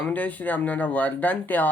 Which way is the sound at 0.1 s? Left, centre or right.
Left.